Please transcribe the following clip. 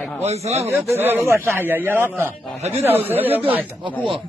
Waa salaam. Lagu ashaxaya iyo alaabta. Hadiyadooda waa kuwa.